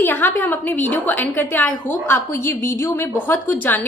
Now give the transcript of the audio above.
यहाँ पे हम अपने वीडियो को एंड करते हैं। I hope आपको ये वीडियो में बहुत कुछ जानने